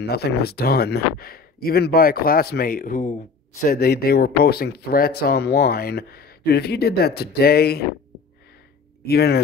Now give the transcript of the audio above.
Nothing was done. Even by a classmate who said they were posting threats online. Dude, if you did that today, even in a